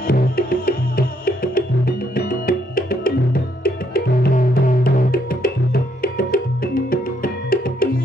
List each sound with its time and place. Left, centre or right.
0.0 s music: left